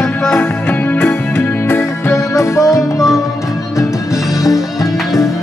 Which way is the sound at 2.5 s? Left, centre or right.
Left.